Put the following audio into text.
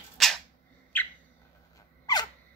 (no speech)